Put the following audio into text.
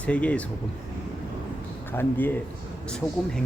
세계의 소금, 간디의 소금.